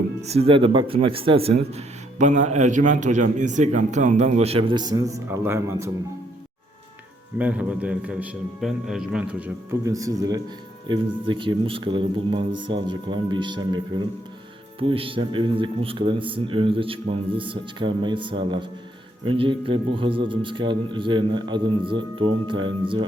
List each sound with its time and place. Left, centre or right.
0.2 s a man's voice: right
7.3 s a man's voice: centre
9.8 s a man's voice: centre
14.8 s a man's voice: right